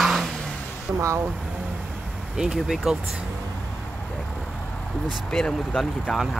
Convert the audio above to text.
Helemaal ingewikkeld. Kijk, hoeveel spinnen moeten dat niet gedaan hebben.